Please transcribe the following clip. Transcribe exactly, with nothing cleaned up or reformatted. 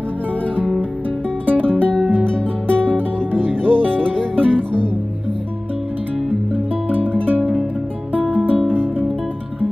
Orgulloso de mi cumbia.